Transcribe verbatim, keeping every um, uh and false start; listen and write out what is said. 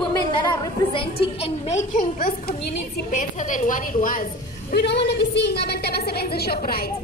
Women that are representing and making this community better than what it was. We don't want to be seeing abantu abasebenza eShoprite.